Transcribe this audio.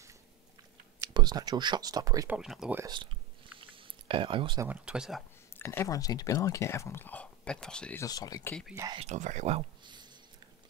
But as an actual shot stopper, he's probably not the worst. Uh, I also went on Twitter, and everyone seemed to be liking it. Everyone was like, oh, Ben Foster is a solid keeper. Yeah, he's done very well.